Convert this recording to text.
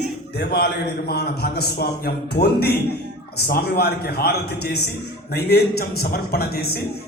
దేవాలయ నిర్మాణ భాగస్వామ్యం పొంది స్వామివారికి హారతి చేసి నైవేద్యం సమర్పణ చేసి.